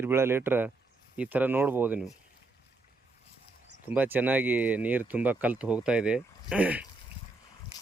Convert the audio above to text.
ಬೀಳಲಿಟ್ರೆ ಈ ಥರ ನೋಡ್ಬೋದು ನೀವು. ತುಂಬ ಚೆನ್ನಾಗಿ ನೀರು ತುಂಬ ಕಲ್ತು ಹೋಗ್ತಾ ಇದೆ.